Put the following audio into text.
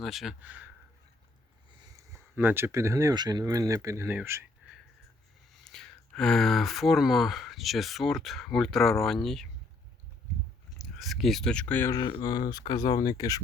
Наче підгнивший, але він не підгнивший. Форма чи сорт ультраранній. З кісточкою, я вже сказав, не.